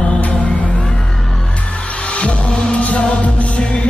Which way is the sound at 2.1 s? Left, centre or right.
Left.